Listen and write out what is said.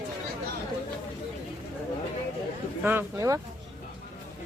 ಹಾಂ, ನೀವು.